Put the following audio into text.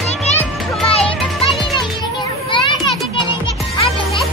लेकिन हमारे तो पानी नहीं, लेकिन हम बड़ा कैसे करेंगे? आज।